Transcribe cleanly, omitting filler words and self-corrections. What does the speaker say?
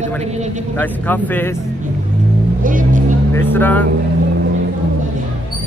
Many nice cafes, restaurant.